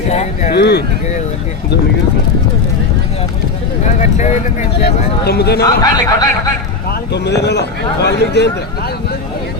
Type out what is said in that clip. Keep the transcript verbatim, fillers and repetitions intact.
తొమ్మిదో నెల, తొమ్మిదో నెల వాల్మీకి జయంతి.